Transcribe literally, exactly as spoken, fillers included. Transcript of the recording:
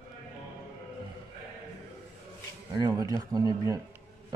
Allez, on va dire qu'on est bien.